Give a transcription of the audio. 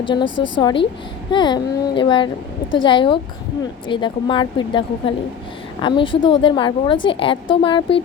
জন্য so sorry. হ্যাঁ, এবার তো যাই হোক, এই দেখো মারপিট দেখো খালি, আমি শুধু ওদের মারপিট, ওরা যে এত মারপিট।